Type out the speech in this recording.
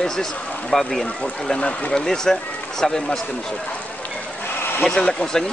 Veces va bien, porque la naturaleza sabe más que nosotros. Y esa es la consigna.